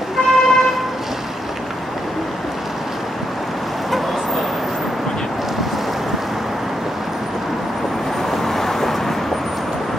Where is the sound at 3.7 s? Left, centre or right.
Centre.